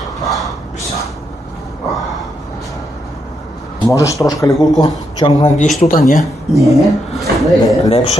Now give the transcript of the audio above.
Możesz troszkę legulku ciągnąć gdzieś tutaj, nie? Nie, nie. Lepsze.